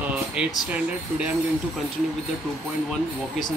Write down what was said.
8th standard. Today I am going to continue with the 2.1 vocation.